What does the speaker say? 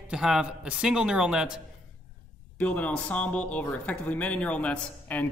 To have a single neural net build an ensemble over effectively many neural nets and